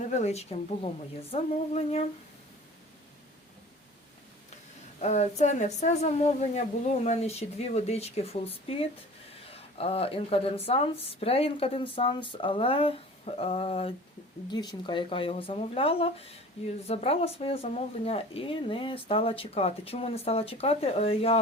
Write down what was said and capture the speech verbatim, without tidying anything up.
Невеличким було моє замовлення. Е, Це не все замовлення. Було у мене ще дві водички Full Speed, Incandessence, спрей Incandessence, але е, дівчинка, яка його замовляла, забрала своє замовлення і не стала чекати. Чому не стала чекати? Е, Я